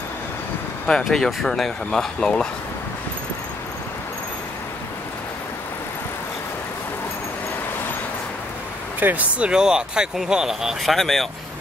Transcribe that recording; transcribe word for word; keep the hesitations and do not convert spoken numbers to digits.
哎呀，这就是那个什么楼了。这四周啊太空旷了啊，啥也没有。